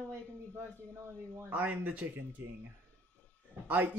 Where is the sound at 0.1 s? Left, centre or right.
Right.